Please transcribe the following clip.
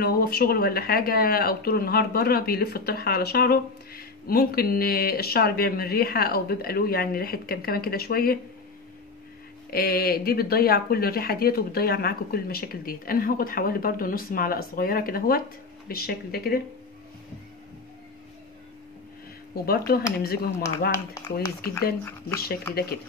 لو هو في شغل ولا حاجة أو طول النهار بره بيلف الطرحة على شعره، ممكن الشعر بيعمل ريحه أو بيبقى له يعني ريحه كمكمه كده شوية. دي بتضيع كل الريحة ديت وبتضيع معاكم كل المشاكل ديت. أنا هاخد حوالي برده نص معلقه صغيرة كده اهوت بالشكل ده كده، وبرده هنمزجهم مع بعض كويس جدا بالشكل ده كده.